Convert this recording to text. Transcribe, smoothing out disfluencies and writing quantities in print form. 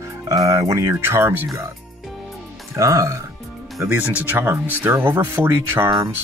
One of your charms you got. Ah, that leads into charms. There are over 40 charms.